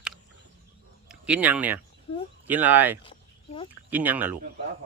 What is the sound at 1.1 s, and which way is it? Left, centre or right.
A child's voice, centre.